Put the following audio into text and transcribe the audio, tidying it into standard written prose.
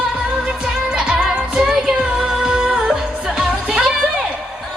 괜찮아, I run to you. So I run to you.